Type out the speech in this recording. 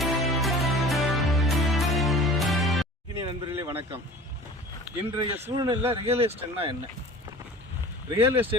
இனிய நண்பர்களே வணக்கம். இன்றைய சூழ்நிலை ரியல் எஸ்டேட்னா என்ன? Real estate.